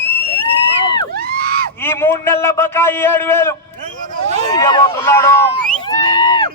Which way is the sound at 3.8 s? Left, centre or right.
Right.